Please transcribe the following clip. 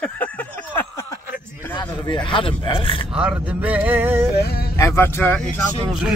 We naderen weer Hardenberg. Hardenberg. En wat is altijd onze